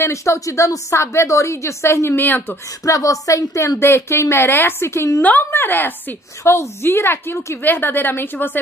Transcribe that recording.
Estou te dando sabedoria e discernimento para você entender quem merece e quem não merece ouvir aquilo que verdadeiramente você